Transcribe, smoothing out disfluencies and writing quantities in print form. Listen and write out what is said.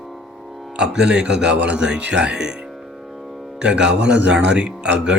आपल्याला एका गावाला जायचे आहे. त्या गावाला जाणारी आगगाडी.